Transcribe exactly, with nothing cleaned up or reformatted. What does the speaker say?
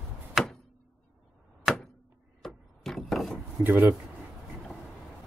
Give it a